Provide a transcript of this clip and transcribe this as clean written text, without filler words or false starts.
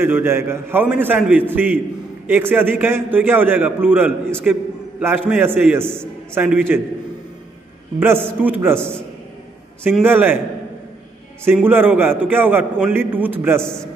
हो जाएगा। How many sandwich? 3, एक से अधिक है तो ये क्या हो जाएगा? प्लूरल, इसके लास्ट में SAS, sandwiches. Brush, tooth brush, single है, सिंगुलर होगा तो क्या होगा? Only tooth brush.